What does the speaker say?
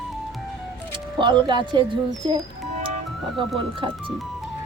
ফল গাছে ঝুলছে, পাকা ফল খাচ্ছি।